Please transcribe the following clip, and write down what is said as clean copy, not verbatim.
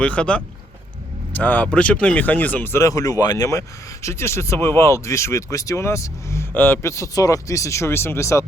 Виходу. Причепний механізм з регулюваннями. Шестишліцевий вал, дві швидкості у нас. 540 1080.